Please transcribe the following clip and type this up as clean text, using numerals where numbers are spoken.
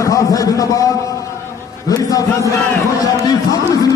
خان صاحب زندہ باد، رئیس صاحب فیصل آباد خوش آمدید۔